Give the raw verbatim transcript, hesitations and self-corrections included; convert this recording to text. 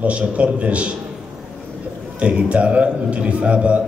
Los acordes de guitarra utilizaba.